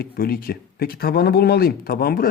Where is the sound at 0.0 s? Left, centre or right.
Left.